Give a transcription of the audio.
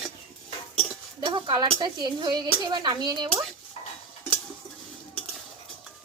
দেখো কালারটা চেঞ্জ হয়ে গেছে, এবার নামিয়ে নেব।